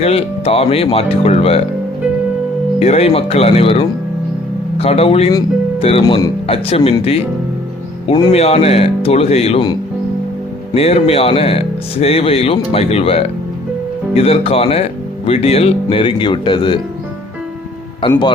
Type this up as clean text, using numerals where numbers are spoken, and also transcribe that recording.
தாமே மாற்றிக்கொள்வர். இறை மக்கள் அனைவரும் கடவுளின் திருமுன் அச்சமின்றி உண்மையான தொழுகையிலும் நேர்மையான சேவையிலும் மகிழ்வர். இதற்கான விடியல் நெருங்கிவிட்டது. அன்பான.